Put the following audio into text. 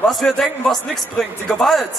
Was wir denken, was nichts bringt, die Gewalt.